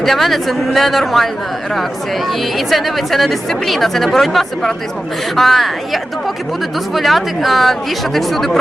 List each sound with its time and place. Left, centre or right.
0.0 s speech: centre